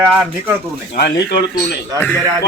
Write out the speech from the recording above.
આ નીકળતું નહીં. હા, નીકળતું નહીં. અત્યારે આ.